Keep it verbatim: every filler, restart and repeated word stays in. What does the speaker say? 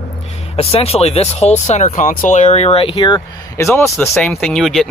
Essentially, this whole center console area right here is almost the same thing you would get in